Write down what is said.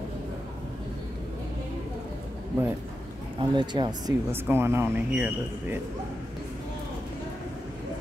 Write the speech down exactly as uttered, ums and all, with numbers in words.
But I'll let y'all see what's going on in here a little bit.